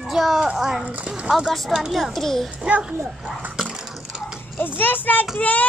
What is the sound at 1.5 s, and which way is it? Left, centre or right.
Speech, centre.